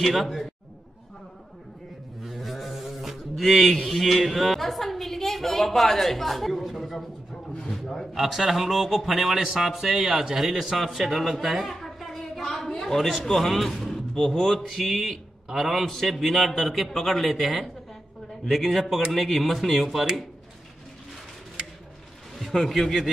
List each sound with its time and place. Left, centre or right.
0.0 s a man's voice: centre
2.2 s a sound: centre
8.1 s a man's voice: centre
11.4 s a sound: centre
12.6 s a man's voice: centre
14.7 s a man's voice: centre
22.4 s a man's voice: centre